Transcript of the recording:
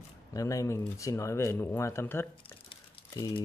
Ngày hôm nay mình xin nói về nụ hoa tam thất. Thì